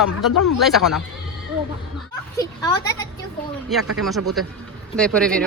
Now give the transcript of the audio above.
Додому Леся. А вот это тяжелый. Як таке може бути? Дай перевірю.